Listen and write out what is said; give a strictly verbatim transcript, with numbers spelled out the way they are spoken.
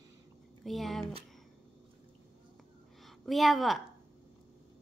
We have we have a.